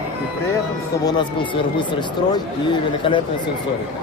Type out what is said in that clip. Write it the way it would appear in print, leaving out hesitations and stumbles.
И при этом, чтобы у нас был сверхбыстрый строй и великолепная сенсорика.